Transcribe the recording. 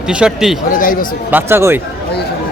63। বাচ্চা কই?